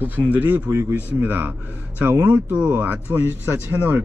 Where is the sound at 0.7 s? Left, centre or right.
Right.